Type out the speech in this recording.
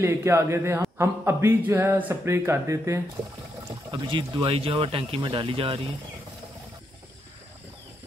लेके आ गए थे हम अभी जो है स्प्रे कर देते हैं। अभी जी दवाई जो है वो टंकी में डाली जा रही है।